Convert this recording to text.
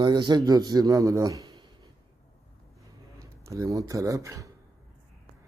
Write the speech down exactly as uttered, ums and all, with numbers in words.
Kelsak to'rt yuz yigirma million. Remont talab.